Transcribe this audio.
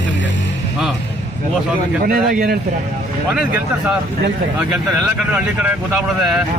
ನಿಮಗೆ. ಹಾಂ, 30,000 ಗೆಲ್ತಾರೆ. ಕೊನೆಯದಾಗಿ ಏನ್ ಹೇಳ್ತೀರಾ? ಕೊನೆಗೆ ಗೆಲ್ತಾರೆ ಸರ್. ಗೆಲ್ತಾರೆ. ಗೆಲ್ತಾರೆ. ಎಲ್ಲ ಕಡೆ ಹಳ್ಳಿ ಕಡೆ ಗೊತ್ತಾಗ್ಬಿಡದೆ.